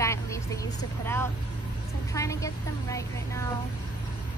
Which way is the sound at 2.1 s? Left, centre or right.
Centre.